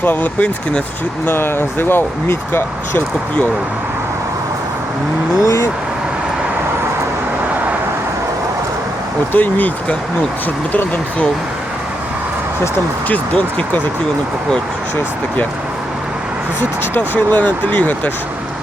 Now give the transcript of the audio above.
Липинський називав Мітька Щелкопйором. Ну і отой Мітька, ну, що Дмитро Донцов, щось там чи з донських козаків воно походить, щось таке. Що ти читав, що Олена Теліга теж.